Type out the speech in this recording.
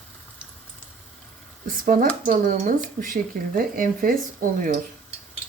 Ispanak balığımız bu şekilde enfes oluyor.